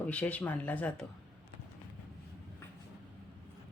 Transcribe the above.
विशेष मानला जातो.